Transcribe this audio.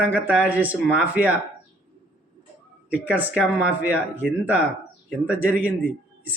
తయారు చేసి mafia, liquor scam mafia ఎంత ఎంత జరిగింది.